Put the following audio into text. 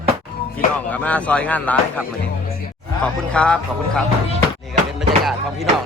พี่น้องก็มาซอยงานหลายครับมื้อนี้ ขอบคุณครับขอบคุณครับ นี่ก็เป็นบรรยากาศของพี่น้อง